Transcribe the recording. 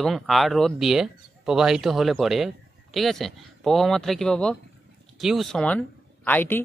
এবং আর রোধ দিয়ে প্রবাহিত হলে পরে, ঠিক আছে, প্রবাহ মাত্রা কী পাবো? কিউ সমান IT.